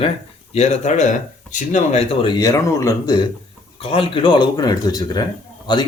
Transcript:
ஏறத்தாழ சின்ன வெங்காயத்தை ஒரு 200லேருந்து 1/4 கிலோ அளவுக்கு நான் எடுத்து வச்சுருக்கிறேன்.